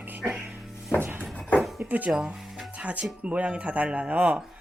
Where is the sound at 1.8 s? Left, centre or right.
Right.